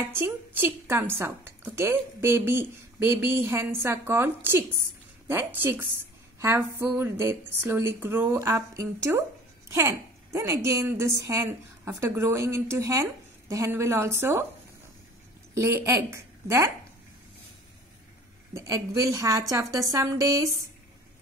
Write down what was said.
Hatching, chick comes out. Okay, baby hens are called chicks. Then chicks have food, they slowly grow up into hen. Then again this hen, after growing into hen, the hen will also lay egg. Then the egg will hatch after some days.